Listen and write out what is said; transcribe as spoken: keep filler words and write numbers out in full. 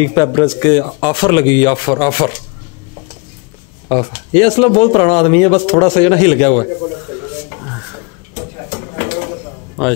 Fabrics के offer लगी हुई है, offer offer offer. ये असला बहुत पुराना आदमी है, बस थोड़ा सा ये ना हिल गया हुआ है।